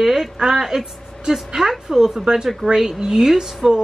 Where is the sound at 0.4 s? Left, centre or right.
Centre.